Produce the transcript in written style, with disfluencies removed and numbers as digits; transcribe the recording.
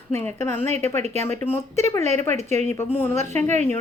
നിങ്ങൾക്ക് നന്നായിട്ട് പഠിക്കാൻ പറ്റും. ഒത്തിരി പിള്ളേർ പഠിച്ചു കഴിഞ്ഞു. ഇപ്പോൾ 3 വർഷം കഴിഞ്ഞു.